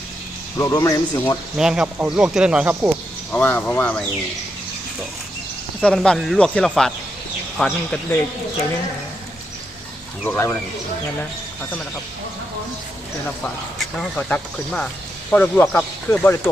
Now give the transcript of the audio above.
ลวกโดนมันมันสิหด แม่นครับเอาลวกทีละหน่อยครับครู เพราะว่าไป ภาษาบ้านๆลวกทีละฝาดฝาดหนึงก็ได้ถ้วยหนึง ลวกไรบ่ได้ แม่นนะเอาซะมันนะครับทีละฝาดแล้วก็ตักขึ้นมาพอลวกๆครับคือบ่ได้ต้ม